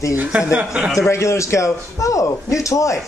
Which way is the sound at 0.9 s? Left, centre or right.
Left.